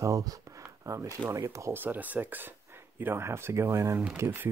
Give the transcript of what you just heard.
If you want to get the whole set of 6, you don't have to go in and get food.